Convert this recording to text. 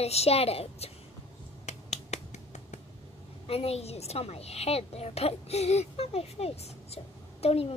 A shout out. I know you just saw my head there, but not my face, so don't even.